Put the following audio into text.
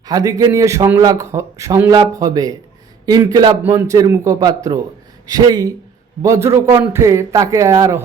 হাদিকে নিয়ে সংলাপ হবে। ইনকিলাব মঞ্চের মুখপাত্র সেই বজ্রকণ্ঠে তাকে আর।